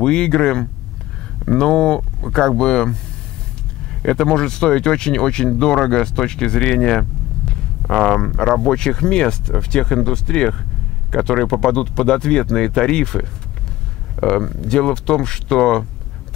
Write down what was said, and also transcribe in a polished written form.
Выиграем. Ну, как бы это может стоить очень-очень дорого с точки зрения рабочих мест в тех индустриях, которые попадут под ответные тарифы. Дело в том, что